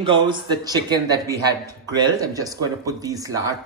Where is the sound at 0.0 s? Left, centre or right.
Centre.